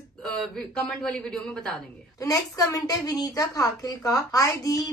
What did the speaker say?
Comment वाली video में बता देंगे। तो नेक्स्ट कमेंट है विनीता खाखिल का, हाय दी,